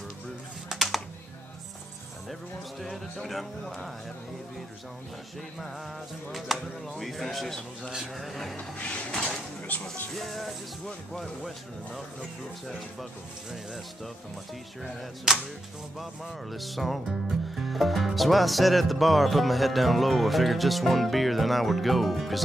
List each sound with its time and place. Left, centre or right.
0.7 s typing: centre
2.8 s speech: centre
6.3 s speech: centre
7.9 s a man's voice: centre
8.3 s speech: centre
8.5 s music: left
9.1 s a sound: centre
10.1 s speech: centre
14.8 s speech: centre